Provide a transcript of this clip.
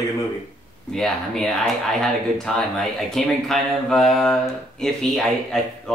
Good movie. Yeah, I mean, I had a good time. I came in kind of iffy. I